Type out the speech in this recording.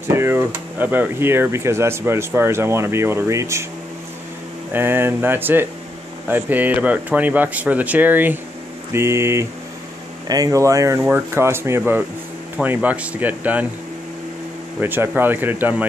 To about here, because that's about as far as I want to be able to reach. And that's it. I paid about 20 bucks for the cherry. The angle iron work cost me about 20 bucks to get done, which I probably could have done.